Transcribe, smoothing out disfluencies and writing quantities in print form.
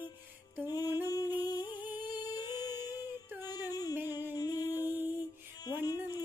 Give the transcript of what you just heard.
തൂണും നീ തുരുമ്പിൽ നീ വണ്ണും.